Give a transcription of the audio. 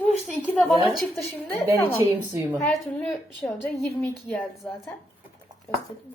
Bu işte iki de bana çıktı şimdi. Tamam. Ben içeyim suyumu. Her türlü şey olacak. 22 geldi zaten. Göstereyim.